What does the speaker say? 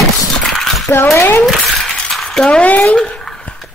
Going, going.